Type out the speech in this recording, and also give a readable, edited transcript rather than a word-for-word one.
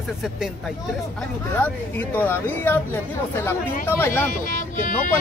73 años de edad y todavía, les digo, se la pinta bailando, que no.